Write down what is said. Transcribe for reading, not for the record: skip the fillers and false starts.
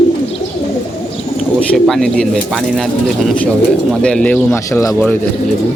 অবশ্যই পানি দিন ভাই, পানি না দিলে সমস্যা হবে। আমাদের লেবু মাশাআল্লাহ বড় হইতেছে লেবু।